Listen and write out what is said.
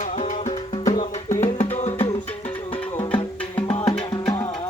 కులము పేరుతో దూషించుకోవద్దే మాయమ్మ.